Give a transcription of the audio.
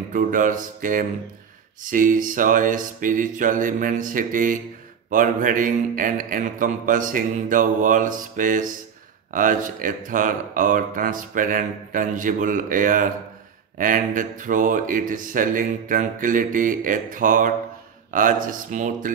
Intruders came. She saw a spiritual immensity pervading and encompassing the world space as ether or transparent tangible air, and through its selling tranquility a thought as smoothly.